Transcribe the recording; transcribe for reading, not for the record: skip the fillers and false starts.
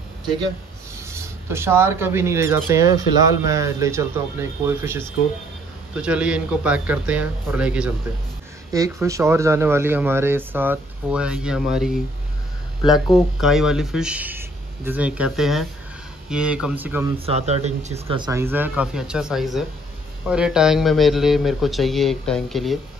ठीक है, तो शार्क अभी नहीं ले जाते हैं फ़िलहाल, मैं ले चलता हूँ अपने कोई फिशेस को। तो चलिए इनको पैक करते हैं और लेके चलते हैं। एक फ़िश और जाने वाली है हमारे साथ, वो है ये हमारी प्लेको काई वाली फ़िश जिसे कहते हैं। ये कम से कम 7-8 इंच इसका साइज़ है, काफ़ी अच्छा साइज़ है। और ये टैंक में मेरे को चाहिए एक टैंक के लिए।